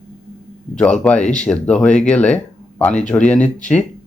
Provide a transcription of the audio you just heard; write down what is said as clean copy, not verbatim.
জলপাই সেদ্ধ হয়ে গেলে পানি ঝরিয়ে নিচ্ছি।